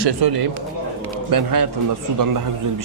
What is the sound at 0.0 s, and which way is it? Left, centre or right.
Speech, right.